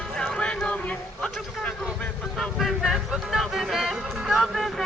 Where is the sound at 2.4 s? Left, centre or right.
Centre.